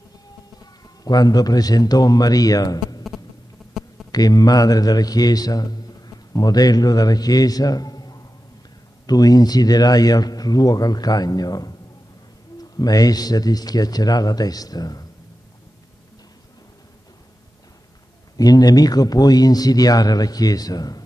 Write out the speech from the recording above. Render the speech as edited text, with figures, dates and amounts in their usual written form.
Quando presentò Maria, che è madre della Chiesa, modello della Chiesa, tu insidierai al tuo calcagno, ma essa ti schiaccerà la testa. Il nemico può insidiare la Chiesa.